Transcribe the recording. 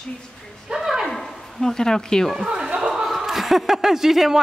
Come on. Look at how cute. She didn't want.